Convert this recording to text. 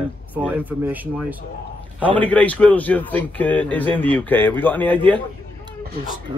For information wise. How many grey squirrels do you think is in the UK? Have we got any idea?